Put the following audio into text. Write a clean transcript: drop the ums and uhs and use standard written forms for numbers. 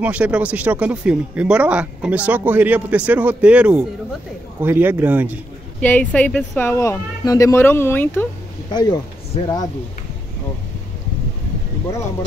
Mostrei pra vocês trocando o filme. E bora lá. Começou a correria pro terceiro roteiro. Terceiro roteiro. Correria é grande. E é isso aí, pessoal, ó. Não demorou muito. E tá aí, ó. Zerado. Ó. E bora lá, bora.